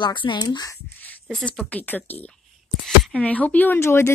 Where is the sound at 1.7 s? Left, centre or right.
Left.